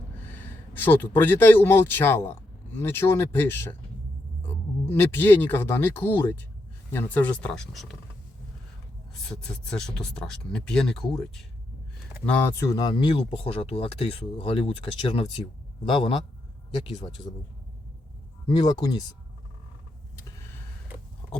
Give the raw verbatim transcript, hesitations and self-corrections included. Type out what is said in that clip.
Що тут? Про дітей умолчала, нічого не пише. Не п'є ніколи, не курить. Ні, ну це вже страшно, що там. Це, це, це що то страшно. Не п'є, не курить. На цю, на Мілу похожа, ту актрису голівудська з Черновців. Да, вона? Як її звати, я забув? Міла Куніс. А.